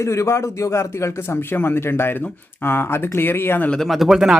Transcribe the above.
അതിൽ ഒരുപാട് ഉദ്യോഗാർത്ഥികൾക്ക് സംശയം വന്നിട്ടുണ്ടായിരുന്നു, അത് ക്ലിയർ ചെയ്യുക എന്നുള്ളതും അതുപോലെ തന്നെ.